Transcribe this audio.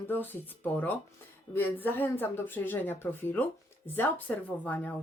Dosyć sporo, więc zachęcam do przejrzenia profilu, zaobserwowania.